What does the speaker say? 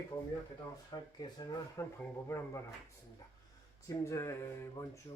보며 배당 수익 계산을 하는 방법을 한번 알아보겠습니다. 지금 이제 이번 주.